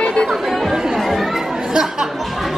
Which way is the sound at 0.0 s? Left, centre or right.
Left.